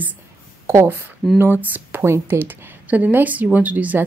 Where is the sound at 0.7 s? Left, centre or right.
Right.